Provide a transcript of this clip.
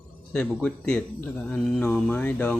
ใส่บ่าก๊วยเตียด แล้วก็อันหน่อไม้ดอง